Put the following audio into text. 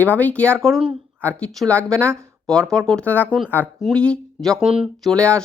এভাবেই কেয়ার করুন, আর কিচ্ছু লাগবে না। পরপর করতে থাকুন। আর কুঁড়ি যখন চলে আসবে।